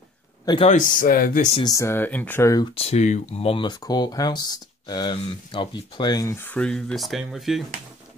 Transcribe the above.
Hey guys, this is intro to Monmouth Courthouse. I'll be playing through this game with you.